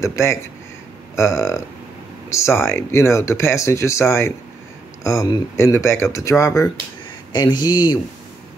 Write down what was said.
The back side, you know, the passenger side, in the back of the driver. And he